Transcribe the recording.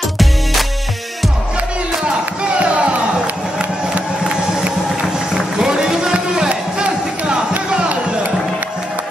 Camilla Cola. Con il numero 2 Jessica Deval.